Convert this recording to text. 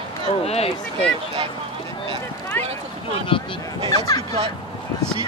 Oh, nice pitch. Doing nothing. Hey, that's good cut. See?